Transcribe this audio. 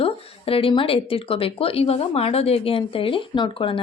Ready ಮಾಡಿ ಎತ್ತಿಟ್ಕೋಬೇಕು. ಇವಾಗ ಮಾಡೋದು ಹೇಗೆ ಅಂತ ಹೇಳಿ ನೋಡ್ಕೊಳ್ಳೋಣ.